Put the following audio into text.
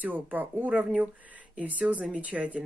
Все по уровню и все замечательно.